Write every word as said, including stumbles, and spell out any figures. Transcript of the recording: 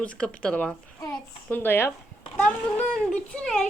Kapatalım al. Evet. Bunu da yap. Ben bunun bütün.